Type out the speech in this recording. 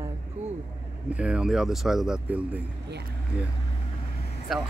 pool. Yeah, on the other side of that building. Yeah. Yeah. So